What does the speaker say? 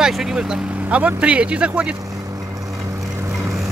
Еще не вышла. А вон третий заходит.